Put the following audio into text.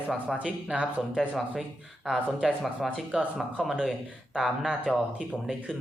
สมัครสมาชิกนะครับ สนใจสมัครสมาชิกก็สมัครเข้ามาเลยตามหน้าจอที่ผมได้ขึ้น